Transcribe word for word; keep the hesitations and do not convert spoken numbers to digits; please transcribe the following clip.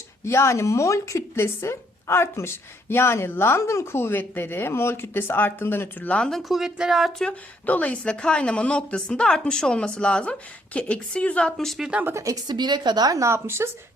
Yani mol kütlesi artmış. Yani London kuvvetleri, mol kütlesi arttığından ötürü London kuvvetleri artıyor. Dolayısıyla kaynama noktasında artmış olması lazım. Ki eksi yüz altmış birden bakın eksi bire kadar ne yapmışız?